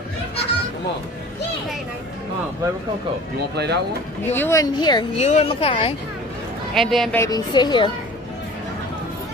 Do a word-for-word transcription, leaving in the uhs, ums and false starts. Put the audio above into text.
Come on. Come on, play with Coco. You wanna play that one? You and here, you and Makai. And then, baby, sit here.